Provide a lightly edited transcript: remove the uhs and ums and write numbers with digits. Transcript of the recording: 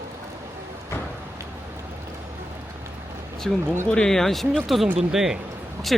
지금 몽골이 한 16도 정도인데 확실히.